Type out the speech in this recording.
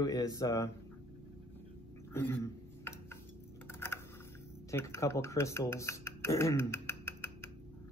Is take a couple crystals.